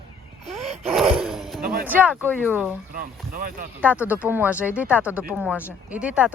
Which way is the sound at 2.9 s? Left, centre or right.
Right.